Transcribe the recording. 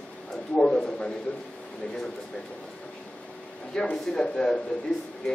and 2 orders of magnitude in the case of the spectral construction. And here we see that this again.